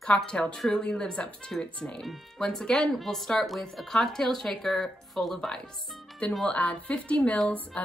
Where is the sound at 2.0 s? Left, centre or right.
Centre.